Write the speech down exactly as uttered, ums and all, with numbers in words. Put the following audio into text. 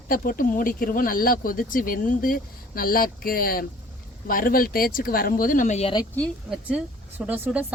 போட்டு மூடிக்கிருவோம். நல்லா கொதிச்சு வெந்து நல்லா வறுவல் தேய்ச்சிக்கு வரும்போது நம்ம இறக்கி வச்சு சுட சுட.